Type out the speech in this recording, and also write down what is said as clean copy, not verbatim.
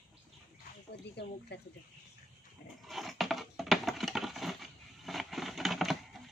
উপর দিকে মুখটা তুলে।